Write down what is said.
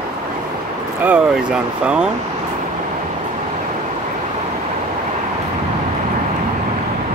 Oh, he's on the phone.